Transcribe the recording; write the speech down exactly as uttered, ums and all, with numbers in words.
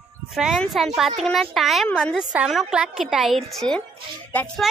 Friends. And பார்த்தீங்கன்னா time வந்து seven ஓ clock கிட்ட ஆயிடுச்சு. That's why.